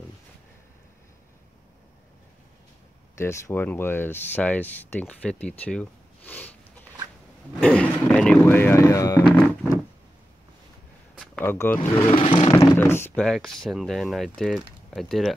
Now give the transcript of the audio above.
This one was size, I think 52. Anyway, I'll go through the specs, and then I did an